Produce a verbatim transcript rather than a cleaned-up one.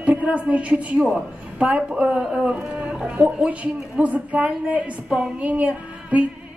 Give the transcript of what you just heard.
Прекрасное чутье, по, э, э, очень музыкальное исполнение.